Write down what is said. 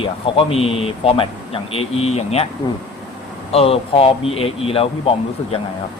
อ่ะเขาก็มี format อย่าง AE อย่างเงี้ย อืม เออพอมี AE แล้วพี่บอมรู้สึกยังไงครับ